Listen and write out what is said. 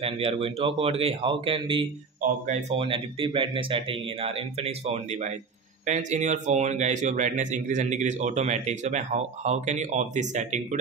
And we are going to talk about guys how can we off guys phone adaptive brightness setting in our Infinix phone device. Friends, in your phone guys, your brightness increase and decrease automatic. So how can you off this setting? Today